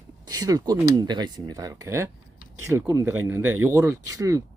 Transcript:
키를 꽂는 데가 있습니다. 이렇게 키를 꽂는 데가 있는데 요거를 키를